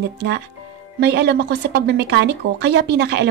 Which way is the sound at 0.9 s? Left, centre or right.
Right.